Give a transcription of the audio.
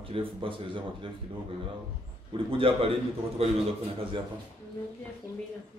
Kirefu basi, elezea kwa kirefu kidogo angalau. Ulikuja hapa lini? Toka lini umeanza kufanya kazi hapa? Nimekuja 2010.